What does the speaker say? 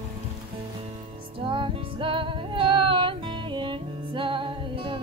Stars lie on the inside of.